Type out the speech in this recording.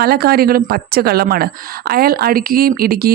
പല കാര്യങ്ങളും പച്ചക്കള്ളമാണ്. അയാൾ അടിക്കുകയും ഇടിക്കുകയും.